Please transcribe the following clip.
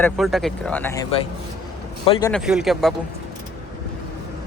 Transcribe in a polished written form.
ફૂલ ટકી જ કરવાના હે ભાઈ. ખોલજો ને ફ્યુલ કેપ બાપુ.